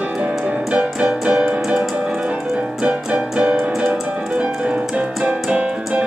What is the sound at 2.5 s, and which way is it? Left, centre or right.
Keyboard, right.